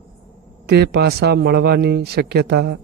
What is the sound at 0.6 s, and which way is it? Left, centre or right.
Speech, right.